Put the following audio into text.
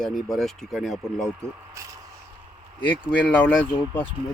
आणि बऱ्याच ठिकाणी आपण लावतो. एक वेल लावला आहे जवळपास.